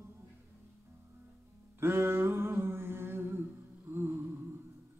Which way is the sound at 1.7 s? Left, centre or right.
Right.